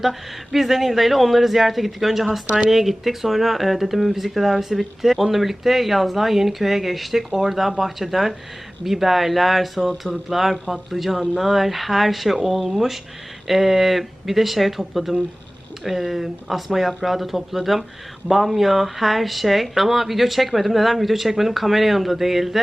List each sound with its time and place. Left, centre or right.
0.0 s speech: centre